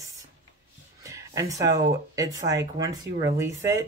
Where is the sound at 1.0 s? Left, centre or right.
Centre.